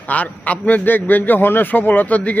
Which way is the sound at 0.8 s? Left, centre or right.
Left.